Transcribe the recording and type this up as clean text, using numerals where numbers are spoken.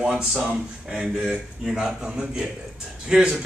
Want some, and you're not gonna get it. Here's a